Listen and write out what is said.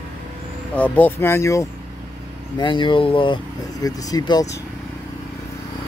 Both manual with the seatbelts.